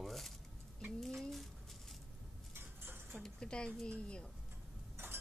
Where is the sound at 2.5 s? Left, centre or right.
Right.